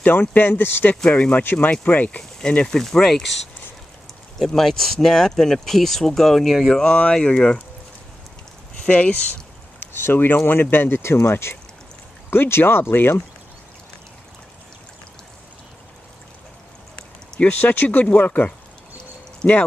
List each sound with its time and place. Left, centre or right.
0.0 s speech: left
1.1 s speech: left
1.4 s speech: left
2.0 s speech: centre
4.5 s speech: centre
7.1 s speech: centre
8.8 s speech: left
9.8 s speech: left
17.5 s speech: left